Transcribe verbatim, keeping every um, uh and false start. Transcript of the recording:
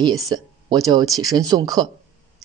意思，我就起身送客。